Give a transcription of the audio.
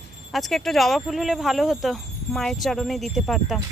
আজকে একটা জবা ফুল হলে ভালো হতো, মায়ের চরণে দিতে পারতাম।